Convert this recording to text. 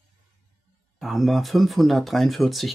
Da haben wir 543